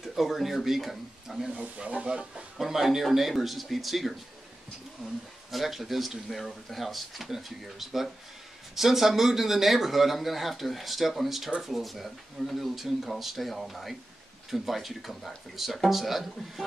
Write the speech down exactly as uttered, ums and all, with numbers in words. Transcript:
Over near Beacon. I'm in Hopewell, but one of my near neighbors is Pete Seeger. Um, I've actually visited him there over at the house. It's been a few years, but since I moved in the neighborhood, I'm going to have to step on his turf a little bit. We're going to do a little tune called Stay All Night to invite you to come back for the second set.